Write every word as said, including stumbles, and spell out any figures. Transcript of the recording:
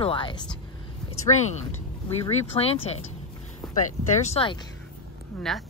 It's rained, we replanted, but there's like nothing.